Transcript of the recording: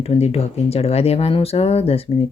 સુધી ઢોકીને ચડવા દેવાનું છે. 10 મિનિટ.